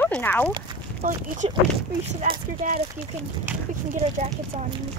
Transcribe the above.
don't know. Well, we should ask your dad if we can get our jackets on.